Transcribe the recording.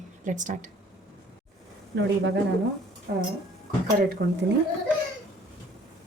Let's start. ನೋಡಿ, ಇವಾಗ ನಾನು ಕುಕ್ಕರ್ ಇಟ್ಕೊತೀನಿ.